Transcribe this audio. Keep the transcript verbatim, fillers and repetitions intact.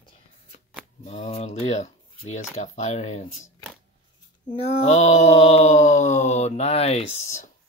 Come on, Leah. Leah's got fire hands. No. Oh, nice.